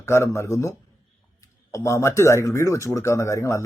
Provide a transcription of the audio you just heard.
തൽക്കാലം നൽകുന്നു. മറ്റു കാര്യങ്ങൾ വീട് വെച്ച് കൊടുക്കാവുന്ന കാര്യങ്ങൾ.